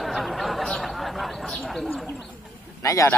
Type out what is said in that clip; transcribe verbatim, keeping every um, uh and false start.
Nãy giờ.